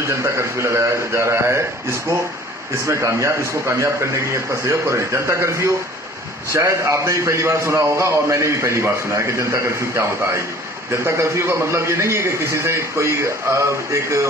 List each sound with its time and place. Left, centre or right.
0.0 s a man's voice: right